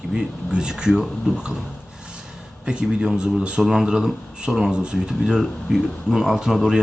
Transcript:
Gibi gözüküyor. Dur bakalım. Peki videomuzu burada sonlandıralım. Sorunuz olursa YouTube videonun altına doğru.